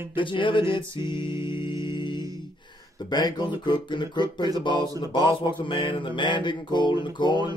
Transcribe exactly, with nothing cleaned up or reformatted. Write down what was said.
That you ever did see. The bank owns the crook, and the crook pays the boss, and the boss walks the man, and the man digging coal, and the coal.